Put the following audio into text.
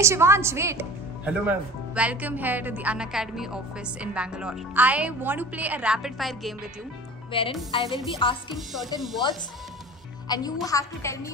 Shivansh, wait. Hello, ma'am. Welcome here to the Unacademy office in Bangalore. I want to play a rapid fire game with you, wherein I will be asking certain words and you have to tell me.